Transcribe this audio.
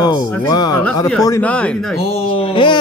Oh, wow. Out of 49. Really nice. Oh.